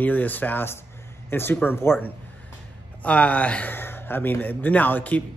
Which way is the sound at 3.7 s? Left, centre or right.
Left.